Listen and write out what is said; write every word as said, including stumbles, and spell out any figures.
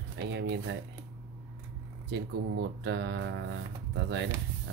Anh em nhìn thấy trên cùng một uh, tờ giấy này.